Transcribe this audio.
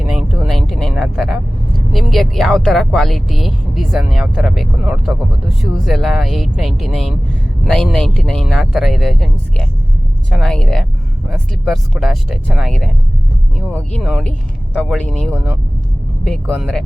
299 ಆ ಥರ. ನಿಮಗೆ ಯಾವ ಥರ ಕ್ವಾಲಿಟಿ, ಡಿಸೈನ್ ಯಾವ ಥರ ಬೇಕು ನೋಡಿ ತೊಗೋಬೋದು. ಶೂಸ್ ಎಲ್ಲ 899, 999 ಆ ಥರ ಇದೆ ಜೆಂಟ್ಸ್ಗೆ. ಚೆನ್ನಾಗಿದೆ. ಸ್ಲಿಪ್ಪರ್ಸ್ ಕೂಡ ಅಷ್ಟೇ ಚೆನ್ನಾಗಿದೆ. ನೀವು ಹೋಗಿ ನೋಡಿ ತಗೊಳ್ಳಿ ನೀವು ಬೇಕು ಅಂದರೆ.